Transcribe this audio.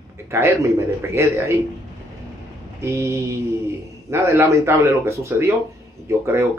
caerme y me despegué de ahí. Y nada, es lamentable lo que sucedió. Yo creo